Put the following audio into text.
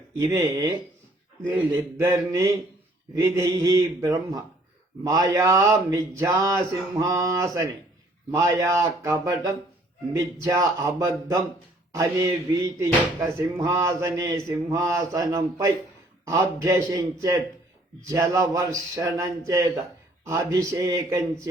ఇవే వీళ్ళిద్దరినీ విధి బ్రహ్మ మాయా మిథ్యాసింహాసనే, మాయా కపటం మిథ్యా అబద్ధం అనే వీటి యొక్క సింహాసనే సింహాసనంపై అభ్యసించత్ జలవర్షణం చేత అభిషేకం.